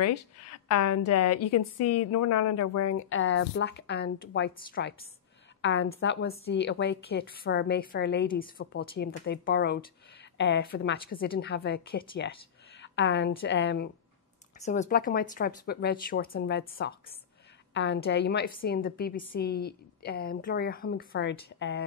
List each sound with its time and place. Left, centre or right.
0.0 s a woman's voice: left
3.1 s a woman's voice: left
14.6 s a woman's voice: left